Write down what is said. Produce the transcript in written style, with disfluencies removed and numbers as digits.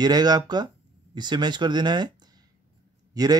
ये रहेगा आपका, इससे मैच कर देना है। ये रहेगा।